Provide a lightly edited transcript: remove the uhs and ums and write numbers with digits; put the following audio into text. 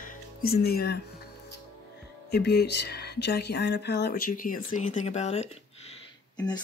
Using the ABH Jackie Aina palette, which you can't see anything about it, in this